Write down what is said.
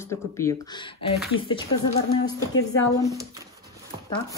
Копійок. Тістечко заварне ось таке взяла. Так.